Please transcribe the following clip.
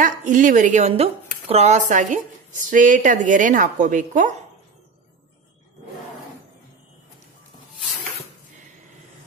ಇಲ್ಲಿವರೆಗೆ ಒಂದು ಕ್ರಾಸ್ ಆಗಿ ಸ್ಟ್ರೇಟ್ ಆದ ಗೆರೆನ ಹಾಕೋಬೇಕು.